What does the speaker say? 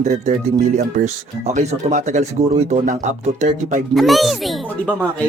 330 milliamperes. Okay, so tumatagal siguro ito ng up to 35 minutes. O, di ba mga